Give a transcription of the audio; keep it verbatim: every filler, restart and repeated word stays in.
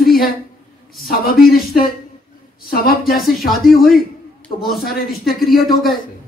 है सबबी रिश्ते। सबब जैसे शादी हुई तो बहुत सारे रिश्ते क्रिएट हो गए।